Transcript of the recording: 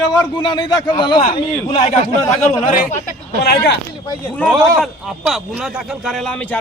गुन्हा नाही दाखल झाला तर मी येईल. गुन्हा ऐका, गुन्हा दाखल होणार आहे, पण ऐका, गुन्हा दाखल, आप्पा, गुन्हा दाखल करायला आम्ही चार.